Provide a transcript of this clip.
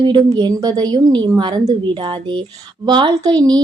விடும் என்பதையும் நீ மறந்து விடாதே. வாழ்க்கை நீ.